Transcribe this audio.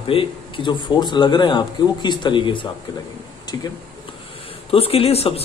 पे कि जो फोर्स लग रहे हैं आपके वो किस तरीके से आपके लगेंगे, ठीक है। तो उसके लिए सबसे